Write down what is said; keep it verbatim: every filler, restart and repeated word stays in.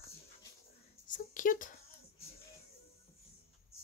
So cute.